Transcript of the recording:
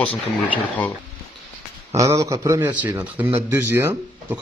نكملو باش نربحو. هذا دوكا premier cylindre، خدمنا ال deuxième.